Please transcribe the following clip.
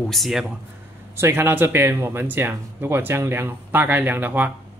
5 cm 哦。所以看到这边，我们讲，如果这样量，大概量的话。